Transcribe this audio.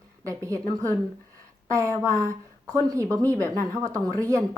ได้ไปเฮ็ดนำเพิ่น แต่ว่าคนที่บ่มีแบบนั้น เฮาก็ต้องเรียน